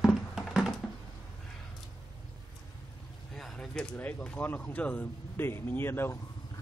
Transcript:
Rách việc rồi đấy, có con nó không chờ để mình yên đâu.